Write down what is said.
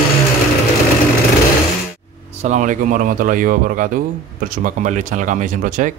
Assalamualaikum warahmatullahi wabarakatuh. Berjumpa kembali di channel kami Izin Project.